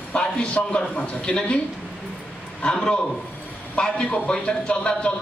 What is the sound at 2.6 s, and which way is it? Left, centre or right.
Speech, centre.